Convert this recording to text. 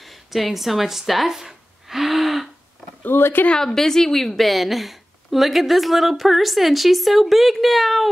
Doing so much stuff. Look at how busy we've been. Look at this little person. She's so big now.